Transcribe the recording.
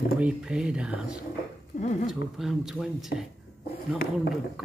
We paid ours £2.20, not 100.